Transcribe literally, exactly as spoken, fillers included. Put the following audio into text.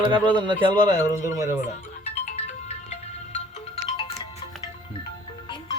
কাটবা না খেলবার আয় ওরম দূর মারে বেড়া।